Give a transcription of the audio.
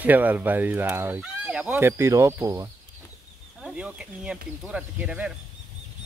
Qué barbaridad. ¿Y a vos? Qué piropo. Te digo que ni en pintura te quiere ver.